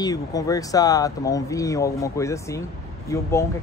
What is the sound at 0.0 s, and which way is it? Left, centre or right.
Speech, centre.